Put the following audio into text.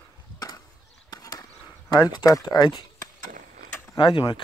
Ajde, tata, ajde. Ajde, majka.